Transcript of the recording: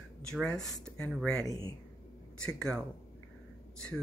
Dressed and ready to go to